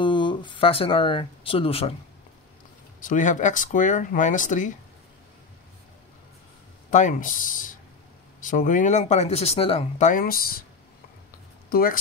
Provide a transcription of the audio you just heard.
Fasten our solution. So we have x squared minus 3 times, so gawin nyo lang parenthesis na lang, times 2x.